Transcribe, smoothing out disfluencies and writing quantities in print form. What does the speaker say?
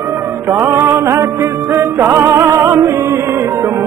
कौन है किसका मीत।